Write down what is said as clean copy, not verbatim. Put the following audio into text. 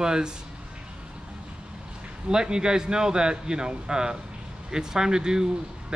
Was letting you guys know that, you know, it's time to do